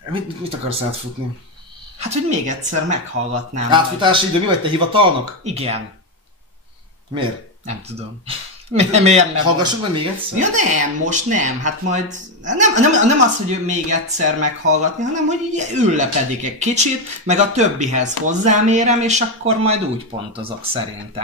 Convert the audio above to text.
Mit akarsz átfutni? Hát, hogy még egyszer meghallgatnám. Átfutási idő, mi vagy te hivatalnok? Igen. Miért? Nem tudom. Miért nem? Hallgassuk meg még egyszer? Ja nem, most nem, hát majd nem az, hogy még egyszer meghallgatni, hanem hogy így üllepedik egy kicsit, meg a többihez hozzámérem, és akkor majd úgy pontozok szerintem.